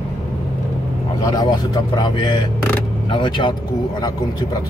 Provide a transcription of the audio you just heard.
A zadává se tam právě na začátku a na konci pracovní.